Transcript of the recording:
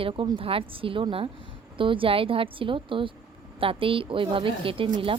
এরকম ধার ছিল না, তো যাই ধার ছিল তো তাতেই ওইভাবে কেটে নিলাম।